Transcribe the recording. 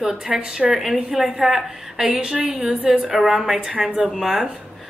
Feel texture, anything like that. I usually use this around my times of month.